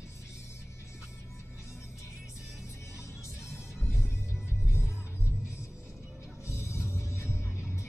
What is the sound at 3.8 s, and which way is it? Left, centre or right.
Music, left.